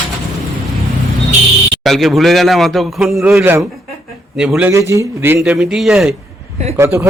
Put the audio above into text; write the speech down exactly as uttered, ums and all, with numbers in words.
কালকে ভুলে গেলাম, অতক্ষণ রইলাম যে ভুলে গেছি, দিনটা মিটিয়ে যায় কতক্ষণ।